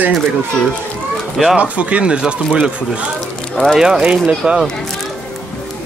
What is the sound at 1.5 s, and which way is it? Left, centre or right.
Speech, right.